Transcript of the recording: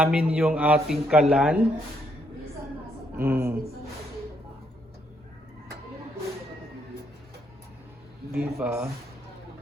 Namin yung ating kalan. Diba?